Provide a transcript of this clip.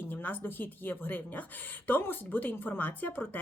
В нас дохід є в гривнях, то мусить бути інформація про те,